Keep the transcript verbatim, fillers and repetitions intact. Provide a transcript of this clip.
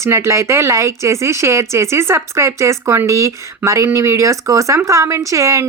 నచ్చినట్లయితే లైక్ చేసి, షేర్ చేసి, సబ్స్క్రైబ్ చేసుకోండి. మరిన్ని వీడియోస్ కోసం కామెంట్ చేయండి.